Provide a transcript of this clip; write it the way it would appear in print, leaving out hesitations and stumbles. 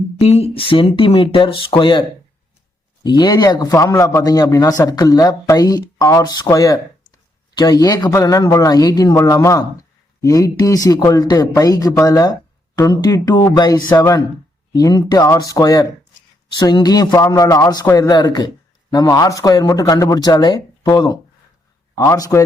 80 centimetre square. ஏரியாவுக்கு formula பார்த்தீங்க அப்படின்னா சர்க்கிளில் by R square. Okay, ஏக்கு பதில் என்னன்னு போடலாம்? 18 போடலாமா? 80 equal to bike பதிலாக 22 by 7 into r square. So இங்கேயும் ஃபார்முலாவில் ஆர் ஸ்கொயர் தான் இருக்குது. நம்ம ஆர் ஸ்கொயர் மட்டும் கண்டுபிடிச்சாலே போதும். R square.